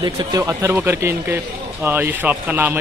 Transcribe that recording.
देख सकते हो अथर्व करके इनके ये शॉप का नाम है।